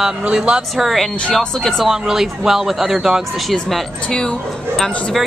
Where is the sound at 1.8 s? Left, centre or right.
Centre.